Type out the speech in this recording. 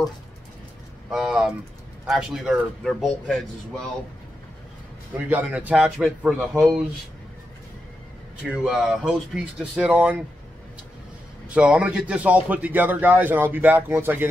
Actually, they're bolt heads as well. We've got an attachment for the hose to hose piece to sit on. So I'm gonna get this all put together, guys, and I'll be back once I get